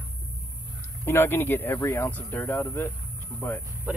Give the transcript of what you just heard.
You're not going to get every ounce of dirt out of it, but